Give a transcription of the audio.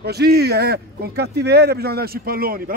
Così, con cattiveria bisogna andare sui palloni.